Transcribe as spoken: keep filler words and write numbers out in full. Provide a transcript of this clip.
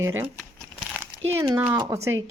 І на оцей.